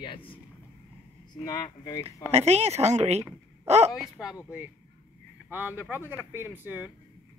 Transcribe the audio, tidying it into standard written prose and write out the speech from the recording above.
Yeah, it's not very fun. I think he's hungry. Oh, he's probably. They're probably gonna feed him soon.